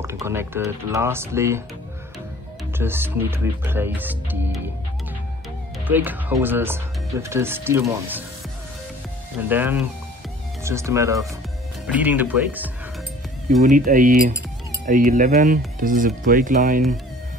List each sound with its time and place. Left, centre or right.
0.0 s speech: centre
2.8 s speech: centre
5.9 s speech: centre
9.5 s speech: centre
13.7 s speech: right